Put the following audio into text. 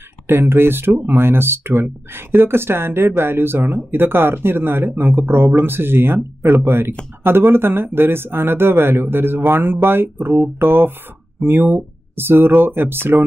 10 raise to -12. ഇതൊക്കെ standard values ആണ്. ഇതൊക്കെ അറിഞ്ഞിരുന്നാൽ നമുക്ക് പ്രോബ്ലംസ് ചെയ്യാൻ എളുപ്പമായിരിക്കും. അതുപോലെ തന്നെ there is another value, there is 1 by root of mu 0 epsilon.